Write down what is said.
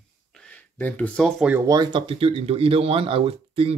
Then to solve for your y, substitute into either one. I would think